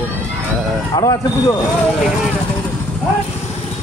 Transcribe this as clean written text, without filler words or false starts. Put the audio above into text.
আরো আছে পুজো।